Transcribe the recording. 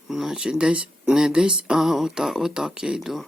Значить, десь, не десь, а отак я йду.